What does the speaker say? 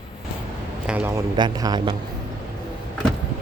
ลองมาดูด้านท้ายบ้าง